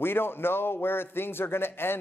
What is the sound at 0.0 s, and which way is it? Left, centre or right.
A man's voice, left.